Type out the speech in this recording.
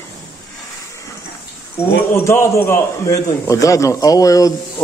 Od Dadoga Medonj. Od Dadnog, a ovo je od